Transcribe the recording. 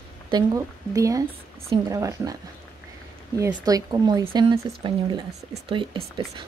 Tengo días sin grabar nada. Y estoy, como dicen las españolas, estoy espesa.